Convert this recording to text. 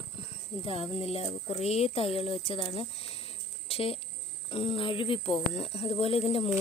ഇതാവുന്നില്ല. കുറേ തൈകൾ വെച്ചതാണ്, പക്ഷേ അഴുവിപ്പോകുന്നു. അതുപോലെ ഇതിന്റെ.